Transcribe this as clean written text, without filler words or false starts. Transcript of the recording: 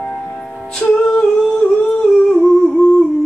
Two.